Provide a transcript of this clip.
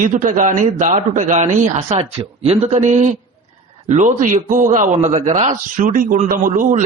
ఈదుట గాని దాటుట గాని అసాధ్యం. ఎందుకని? లోతు ఎక్కువగా ఉన్న దగ్గర సుడిగుండములు.